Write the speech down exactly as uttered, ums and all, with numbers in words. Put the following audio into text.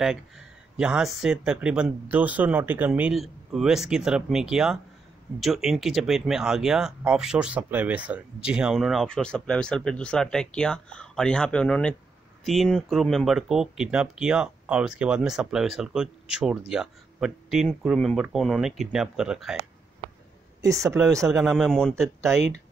Attack यहाँ से तकरीबन दो सौ नॉटिकल मील वेस्ट की तरफ में किया, जो इनकी चपेट में आ गया offshore supply vessel. जी हाँ, उन्होंने offshore supply vessel पर दूसरा अटैक किया और यहाँ पे उन्होंने तीन क्रू मेंबर को किडनैप किया और उसके बाद में सप्लाई वेसल को छोड़ दिया, बट तीन क्रू मेंबर को उन्होंने किडनैप कर रखा है। इस सप्लाई वेसल का नाम है मोन्टे टाइड।